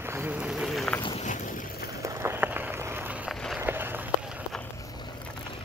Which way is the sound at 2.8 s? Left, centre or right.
Right.